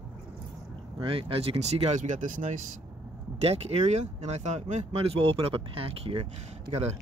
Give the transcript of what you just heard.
All right, as you can see, guys, we got this nice deck area, and I thought, might as well open up a pack here. We got a